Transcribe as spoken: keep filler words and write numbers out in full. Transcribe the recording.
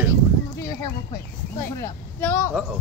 I'm gonna do your hair real quick. I'm gonna put it up. No. Uh-oh.